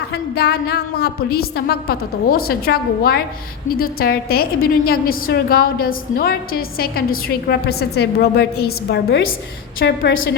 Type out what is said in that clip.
Handa na ang mga pulis na magpatotoo sa drug war ni Duterte, ibinunyag ni Surigao del Norte 2nd District Representative Robert Ace Barbers, chairperson.